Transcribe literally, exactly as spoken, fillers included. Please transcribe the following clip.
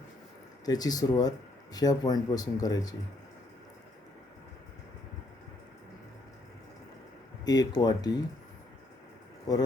त्याची सुरुवात ह्या पॉईंटपासून करायची. एक वाटी. परत.